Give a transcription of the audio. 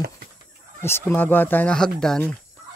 Is gumagawa tayo ng hagdan.